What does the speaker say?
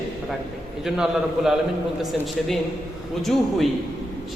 রাখবে। এই জন্য আল্লাহ রাব্বুল আলামিন বলতেছেন সেদিন উজুহুই,